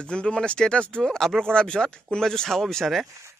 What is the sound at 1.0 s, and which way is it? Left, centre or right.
Speech, centre.